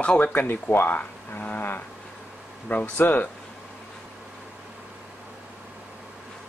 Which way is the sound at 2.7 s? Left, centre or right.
Left.